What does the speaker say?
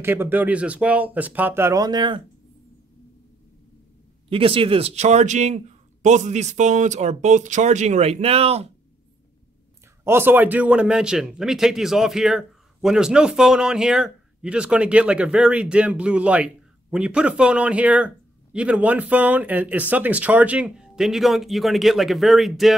Capabilities as well. Let's pop that on there. You can see this charging. Both of these phones are both charging right now. Also, I do want to mention, let me take these off here. When there's no phone on here, you're just going to get like a very dim blue light. When you put a phone on here, even one phone, and if something's charging, then you're going to get like a very dim.